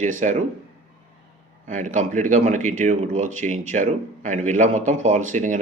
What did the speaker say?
చేశారు. అండ్ కంప్లీట్గా మనకి interior wood work చేయించారు. అండ్ విల్లా మొత్తం ఫాల్ సీలింగ్.